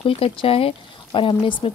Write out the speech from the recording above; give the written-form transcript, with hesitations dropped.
कच्चा है और हमने इसमें।